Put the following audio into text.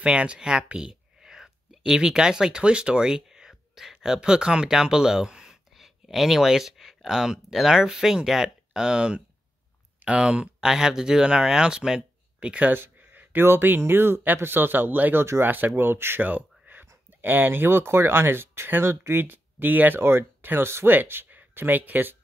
Fans happy. If you guys like Toy Story, put a comment down below. Anyways, another thing that I have to do another announcement because there will be new episodes of LEGO Jurassic World show, and he will record it on his Nintendo 3DS or Nintendo Switch to make his